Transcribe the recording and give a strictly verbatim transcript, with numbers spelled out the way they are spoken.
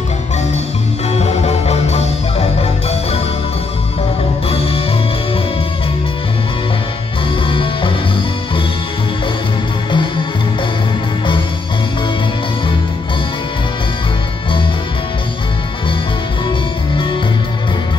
(no speech)